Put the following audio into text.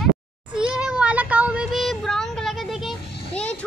ये है वो वाला cow baby, brown colour के, देखें ये।